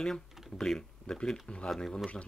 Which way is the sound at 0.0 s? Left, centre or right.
Centre.